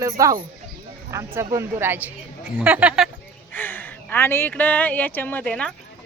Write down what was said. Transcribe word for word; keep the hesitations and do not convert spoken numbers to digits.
भाऊ आमचा बंधुराज. आणि इकडं याच्यामध्ये ना.